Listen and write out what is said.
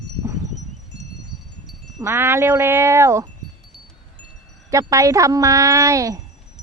มาเร็วๆ จะไปทำไม